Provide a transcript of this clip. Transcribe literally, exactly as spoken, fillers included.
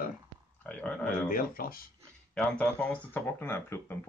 Ja, jag är nöjd i alla En del fall. Flash. Jag antar att man måste ta bort den här pluppen.